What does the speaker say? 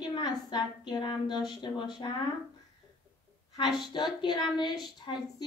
من 100 گرم داشته باشم، 80 گرمش تجزیه.